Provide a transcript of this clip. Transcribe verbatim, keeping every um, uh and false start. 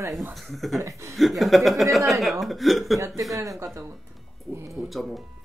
らいの。あれやってくれないの？やってくれないのかと思って。こ紅茶の。